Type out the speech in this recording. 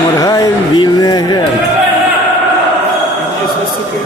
Моргаєв, вільний агент.